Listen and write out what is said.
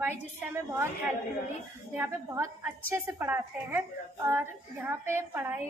जिससे हमें बहुत हेल्प मिली। यहाँ पे बहुत अच्छे से पढ़ाते हैं और यहाँ पे पढ़ाई।